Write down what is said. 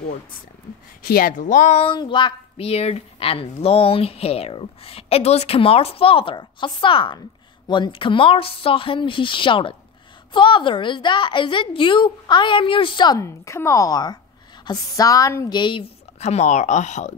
Towards them. He had long black beard and long hair. It was Kamar's father, Hassan. When Kamar saw him, he shouted, "Father, is it you? I am your son, Kamar." Hassan gave Kamar a hug.